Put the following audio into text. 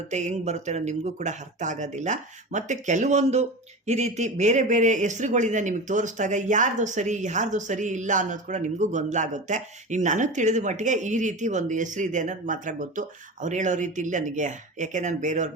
ಹೆಂಗೆ ಬರುತ್ತೆ ಅನ್ನೋದು ನಿಮಗೂ ಕೂಡ ಅರ್ಥ ಆಗೋದಿಲ್ಲ. ಮತ್ತು ಕೆಲವೊಂದು ಈ ರೀತಿ ಬೇರೆ ಬೇರೆ ಹೆಸ್ರುಗಳಿಂದ ನಿಮ್ಗೆ ತೋರಿಸಿದಾಗ ಯಾರ್ದು ಸರಿ ಯಾರ್ದು ಸರಿ ಇಲ್ಲ ಅನ್ನೋದು ಕೂಡ ನಿಮಗೂ ಗೊಂದಲ ಆಗುತ್ತೆ. ಈಗ ನನಗೆ ತಿಳಿದ ಮಟ್ಟಿಗೆ ಈ ರೀತಿ ಒಂದು ಹೆಸರಿದೆ ಅನ್ನೋದು ಮಾತ್ರ ಗೊತ್ತು. ಅವ್ರು ಹೇಳೋ ರೀತಿಲಿ ನನಗೆ, ಯಾಕೆ ನಾನು ಬೇರೆಯವ್ರ.